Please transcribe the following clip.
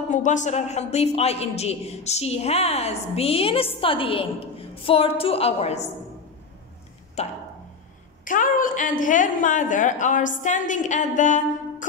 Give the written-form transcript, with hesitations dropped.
مباشرة رح نضيف ing. She has been studying for 2 hours. طيب، Carol and her mother are standing at the